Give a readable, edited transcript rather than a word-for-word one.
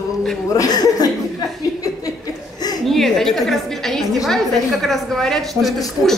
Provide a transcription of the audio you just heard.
Лувра. Нет, они как раз они издеваются, они как раз говорят, что это скучно.